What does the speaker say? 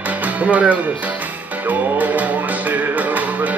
Come on, Elvis. Don't wanna silver.